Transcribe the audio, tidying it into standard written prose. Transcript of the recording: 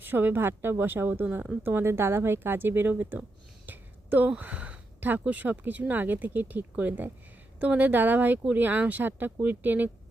সবে ভাতটা বসাবো তো না, তোমাদের দাদাভাই কাজে বেরোবে তো। তো ঠাকুর সব কিছু না আগে থেকেই ঠিক করে দেয়। তোমাদের দাদাভাই 7:20 ট্রেনে।